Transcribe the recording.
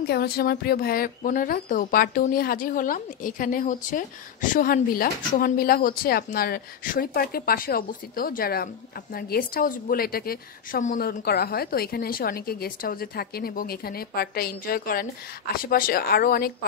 কেমন আছেন আমার প্রিয় ভাই বোনেরা? তো পার্ট 2 নিয়ে হাজির হলাম। এখানে হচ্ছে সোহান ভিলা। সোহান ভিলা হচ্ছে আপনার শরীফ পার্কের পাশে অবস্থিত, যারা আপনার গেস্ট হাউস বলে এটাকে সম্বোধন করা হয়। তো এখানে এসে অনেকে গেস্ট হাউসে থাকেন এবং এখানে পার্কটা এনজয় করেন। আশেপাশে আরও অনেক।